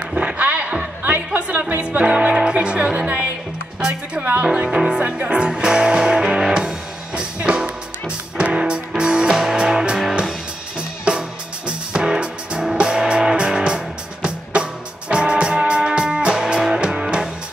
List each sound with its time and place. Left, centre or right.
0.1 s music: right
1.8 s speech: right
4.2 s speech: right
4.6 s speech: centre
6.4 s music: centre